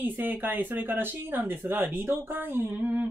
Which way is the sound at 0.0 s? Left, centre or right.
Right.